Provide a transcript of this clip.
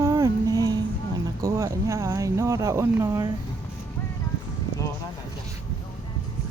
Morning. Ang nakuha niya ay Nora Aunor. Nora na siya.